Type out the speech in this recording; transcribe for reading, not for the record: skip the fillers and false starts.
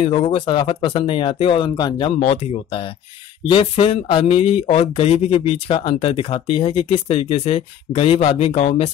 लोगों को शराफत पसंद नहीं आती और उनका अंजाम मौत ही होता है। ये फिल्म अमीरी और गरीबी के बीच का अंतर दिखाती है कि किस तरीके से गरीब आदमी गांव में।